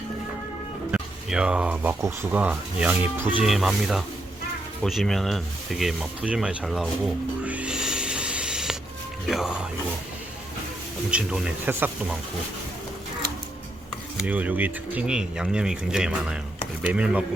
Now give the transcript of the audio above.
이야, 막국수가 양이 푸짐합니다. 보시면은 되게 막 푸짐하게 잘 나오고, 이야, 이거 공친돈에 새싹도 많고, 그리고 여기 특징이 양념이 굉장히 많아요. 메밀막국.